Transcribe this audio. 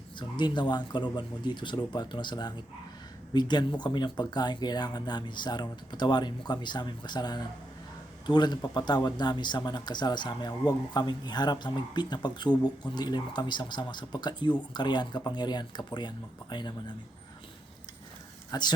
Sundin nawa ang kalooban mo dito sa lupa at tulad sa langit. Bigyan mo kami ng pagkain kailangan namin sa araw na ito. Patawarin mo kami sa aming kasalanan, tulad ng papatawad namin sa mga nagkasala sa amin. Huwag mo kaming iharap sa mahigpit na pagsubok, kundi ilayo mo kami sa masama, sapagkat iyo ang kaharian, kapangyarihan, kapurihan, magpakailanman. Amen. At